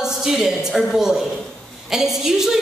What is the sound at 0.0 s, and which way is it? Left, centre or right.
A woman's voice, centre.